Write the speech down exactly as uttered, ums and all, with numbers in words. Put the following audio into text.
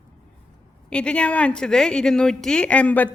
ഇത് ഞാൻ വാങ്ങിച്ചത് ഇരുന്നൂറ്റി എൺപത്തി.